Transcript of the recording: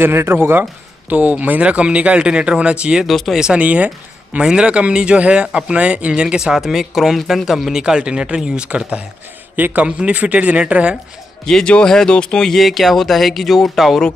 Generator होगा तो Mahindra company का अल्टरनेटर होना चाहिए। दोस्तों ऐसा नहीं है, महिंद्रा कंपनी जो है अपने इंजन के साथ में क्रॉम्पटन कंपनी का अल्टरनेटर यूज़ करता है। ये company fitted generator है। ये जो है दोस्तों, ये क्या होता है कि जो टावरों